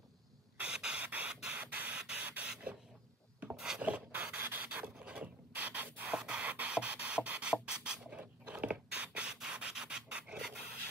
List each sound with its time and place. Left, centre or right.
0.6 s spray: centre
3.5 s filing: centre
3.8 s rub: centre
7.6 s a sound: centre